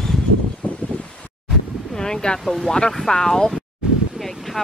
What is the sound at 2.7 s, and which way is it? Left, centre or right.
Speech, left.